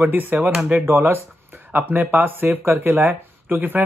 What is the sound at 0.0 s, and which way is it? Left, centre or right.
Speech, right.